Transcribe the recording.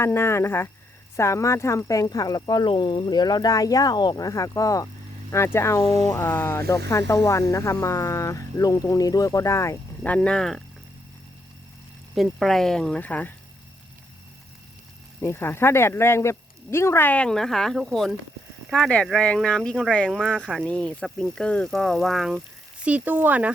านหน้านะคะ สามารถทำแปลงผักแล้วก็ลง เดี๋ยวเราได้หญ้าออกนะคะ ก็อาจจะเอา ดอกทานตะวันนะคะ มาลงตรงนี้ด้วยก็ได้ด้านหน้า เป็นแปลงนะคะ นี่ค่ะ ถ้าแดดแรงแบบยิ่งแรงนะคะ ทุกคน ถ้าแดดแรงน้ำยิ่งแรงมากค่ะนี่สปริงเกอร์ก็วาง4ตัวนะคะ